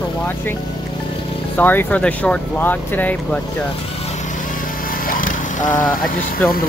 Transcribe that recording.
For watching. Sorry for the short vlog today, but I just filmed a